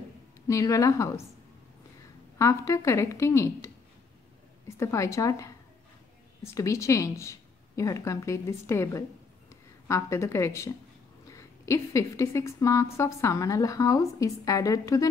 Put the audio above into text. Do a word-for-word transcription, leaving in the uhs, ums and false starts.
Nilwala house. After correcting it, is the pie chart is to be changed. You have to complete this table after the correction. If fifty-six marks of Samanala house is added to the